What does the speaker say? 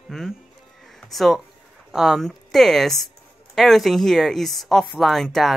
So this everything here is offline.